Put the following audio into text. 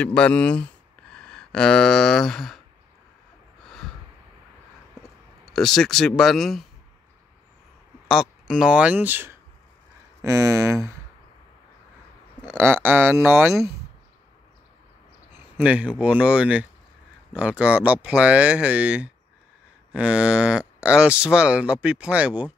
7 6 7 អក 9 9 នេះបងប្អូនអើយនេះដល់ក៏10ផ្លែហើយអឺ Elsewhere 12ផ្លែបង។